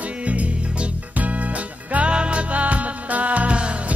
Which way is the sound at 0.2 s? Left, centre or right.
Right.